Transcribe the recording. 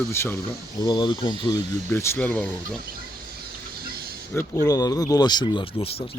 Dışarıda. Oraları kontrol ediyor. Beçler var orada. Hep oralarda dolaşırlar dostlar.